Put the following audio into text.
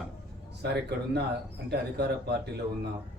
sir, ఇక్కడున్న అంటే అధికార పార్టీలో ఉన్న